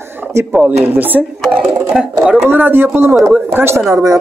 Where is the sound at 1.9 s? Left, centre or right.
Centre.